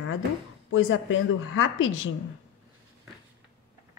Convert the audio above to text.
Pois aprendo rapidinho.